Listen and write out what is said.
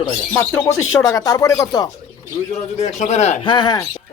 টাকা। মাত্র 2500 টাকা। তারপরে কত? দুই জোড়া যদি একসাথে নেয়, হ্যাঁ হ্যাঁ।